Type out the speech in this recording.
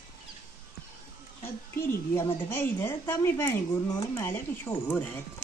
अब फिर गया मैं दोपहरी थे, तां भी भैन गुरु ने मैं कि शोर है।